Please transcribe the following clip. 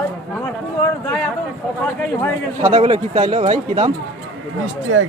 সাদাগুলো কি চাইলো ভাই, কি দাম? 20 টাকা।